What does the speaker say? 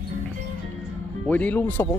โอ้ย ดีลุ่มศพ